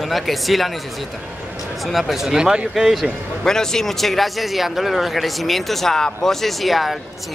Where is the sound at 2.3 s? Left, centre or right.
Centre.